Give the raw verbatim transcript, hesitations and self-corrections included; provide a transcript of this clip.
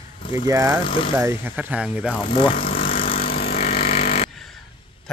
Cái giá trước đây khách hàng người ta họ mua.